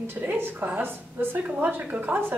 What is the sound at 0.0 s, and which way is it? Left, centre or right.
A woman's voice, right.